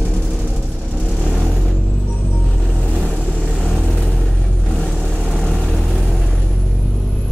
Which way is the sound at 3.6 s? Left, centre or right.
Centre.